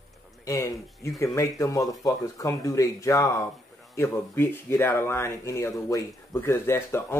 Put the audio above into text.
And you can make them motherfuckers come do their job if a bitch get out of line in any other way, because that's the